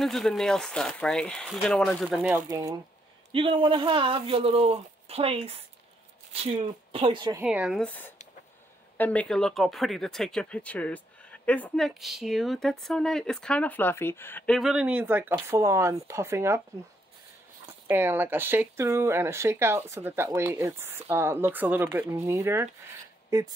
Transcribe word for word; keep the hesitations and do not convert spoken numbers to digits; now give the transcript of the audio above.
Do the nail stuff, right? You're gonna wanna do the nail game. You're gonna wanna have your little place to place your hands and make it look all pretty to take your pictures. Isn't that cute? That's so nice. It's kind of fluffy. It really needs like a full-on puffing up and like a shake through and a shake out so that that way it's uh, looks a little bit neater. It's